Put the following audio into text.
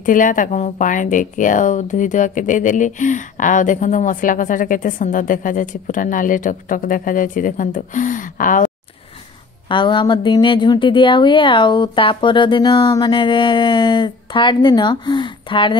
ଥିଲା, ତାକୁ ମୁଁ ପାଣି ଦେଇକି ଆଉ ଧୋଇ ଧୁଆକି ଦେଇଦେଲି। ଆଉ ଦେଖନ୍ତୁ, ମସଲା କଷାଟା କେତେ ସୁନ୍ଦର ଦେଖାଯାଉଛି, ପୁରା ନାଲି ଟକ୍ ଟକ୍ ଦେଖାଯାଉଛି ଦେଖନ୍ତୁ। ଆଉ ଆମ ଦିନେ ଝୁଣ୍ଟି ଦିଆ ହୁଏ, ଆଉ ତା ପର ଦିନ ମାନେ ଥାର୍ଡ ଦିନ।